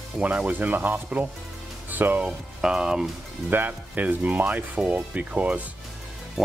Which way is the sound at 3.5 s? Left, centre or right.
Right.